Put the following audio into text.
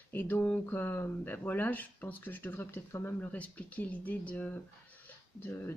Et donc, ben voilà, je pense que je devrais peut-être quand même leur expliquer l'idée de